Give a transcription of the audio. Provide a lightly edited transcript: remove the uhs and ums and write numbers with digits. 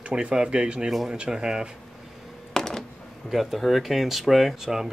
25 gauge needle, inch and a half. We got the HurriCaine spray, so I'm